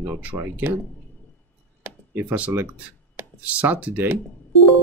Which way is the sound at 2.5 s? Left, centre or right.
Right.